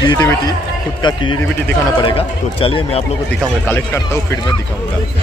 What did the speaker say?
Creativity, खुद का creativity दिखाना पड़ेगा। तो चलिए मैं आप लोगों को दिखाऊंगा, कलेक्ट करता हूँ फिर मैं दिखाऊंगा।